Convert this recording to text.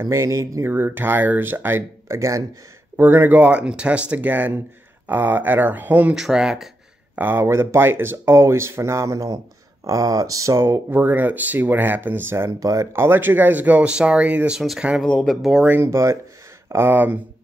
I may need new rear tires. Again, we're going to go out and test again at our home track where the bite is always phenomenal. So we're going to see what happens then. But I'll let you guys go. Sorry, this one's kind of a little bit boring, but